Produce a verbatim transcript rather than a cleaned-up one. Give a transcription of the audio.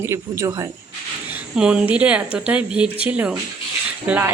মন্দিরে পুজো হয়। মন্দিরে এতটাই ভিড় ছিল।